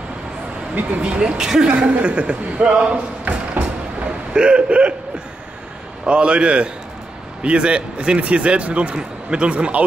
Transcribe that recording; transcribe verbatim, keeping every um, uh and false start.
Mit dem V-Neck. Oh Leute, wir sind jetzt hier selbst mit unserem, mit unserem Auto.